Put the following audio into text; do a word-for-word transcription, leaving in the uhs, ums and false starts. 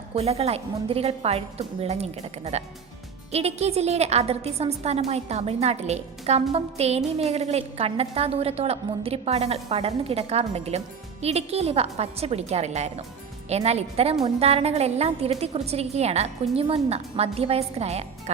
കുലകളായി മുന്തിരികൾ പഴുത്തും വിളഞ്ഞും കിടക്കുന്നത്. ഇടുക്കി ജില്ലയുടെ അതിർത്തി സംസ്ഥാനമായ തമിഴ്നാട്ടിലെ കമ്പം, തേനി മേഖലകളിൽ കണ്ണെത്താ ദൂരത്തോളം മുന്തിരിപ്പാടങ്ങൾ പടർന്നു കിടക്കാറുണ്ടെങ്കിലും ഇടുക്കിയിൽ ഇവ പച്ച പിടിക്കാറില്ലായിരുന്നു. എന്നാൽ ഇത്തരം മുൻധാരണകളെല്ലാം തിരുത്തിക്കുറിച്ചിരിക്കുകയാണ് കുഞ്ഞുമോൻ എന്ന മധ്യവയസ്കനായ.